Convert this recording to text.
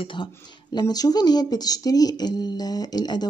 لما تشوف ان هي بتشتري الأدوات.